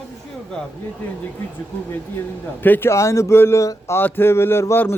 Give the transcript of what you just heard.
Bir şey yok abi. Yeterince gücü, kuvveti yerinde abi. Peki aynı böyle ATV'ler var mı?